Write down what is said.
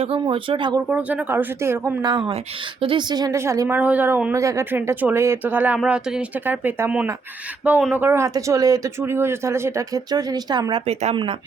এরকম হয়েছিলো। ঠাকুর করুক যেন কারোর সাথে এরকম না হয়। যদি স্টেশনটা শালিমার হয়ে ধরো অন্য জায়গায় ট্রেনটা চলে যেত, তাহলে আমরা হয়তো জিনিসটাকে আর পেতামও না, বা অন্য কারোর হাতে চলে যেত, চুরি হয়ে যেত, তাহলে সেটার ক্ষেত্রেও জিনিসটা আমরা পেতাম না।